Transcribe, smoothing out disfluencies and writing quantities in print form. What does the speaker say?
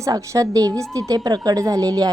साक्षात देवीच तिथे प्रकट झालेली आहे.